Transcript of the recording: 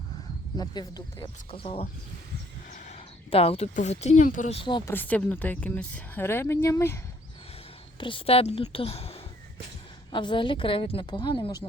Напівдуб, я б сказала. Так, тут павутинням поросло, пристебнуто якимись ременями. Пристебнуто. А взагалі краєвид непоганий, можна.